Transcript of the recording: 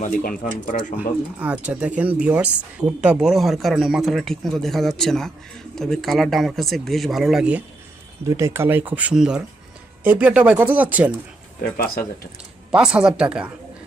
মাদি কনফার্ম করা সম্ভব না। আচ্ছা দেখেন ভিউয়ার্স, হুডটা বড় হওয়ার কারণে মাথাটা ঠিকমতো দেখা যাচ্ছে না, তবে কালারটা আমার কাছে বেশ ভালো লাগে, দুইটাই কালারই খুব সুন্দর। এই পেয়ারটা ভাই কত যাচ্ছেন? প্রায় 5000 টাকা। 5000 টাকা।